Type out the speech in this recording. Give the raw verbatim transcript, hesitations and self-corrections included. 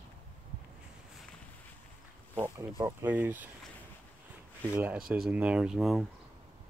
Broccoli, broccolis, a few lettuces in there as well.